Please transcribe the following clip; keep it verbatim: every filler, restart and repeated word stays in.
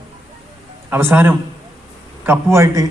അവസാനം കപ്പുമായിട്ട്.